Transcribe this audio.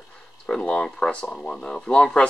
Let's go ahead and long press on one though. If we long press